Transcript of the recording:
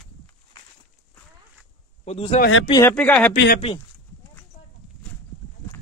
वो दूसरा happy happy का हैप्पी हैप्पी।